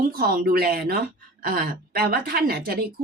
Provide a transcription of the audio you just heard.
มครองดูแลเนาะ แปลว่าท่านน่ะจะได้